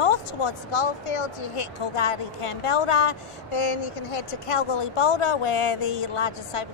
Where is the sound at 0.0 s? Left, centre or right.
Left.